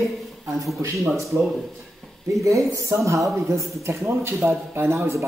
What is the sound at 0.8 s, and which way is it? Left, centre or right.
Speech, right.